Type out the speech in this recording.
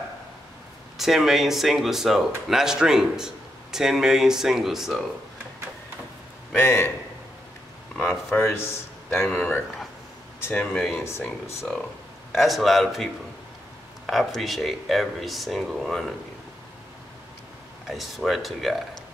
10 million singles sold, not streams. 10 million singles sold. Man, my first diamond record, 10 million singles sold. That's a lot of people. I appreciate every single one of you. I swear to God.